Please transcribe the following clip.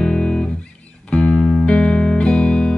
(no speech)